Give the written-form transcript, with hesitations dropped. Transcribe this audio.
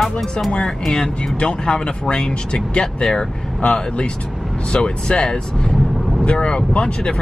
Traveling somewhere and you don't have enough range to get there, at least so it says, there are a bunch of different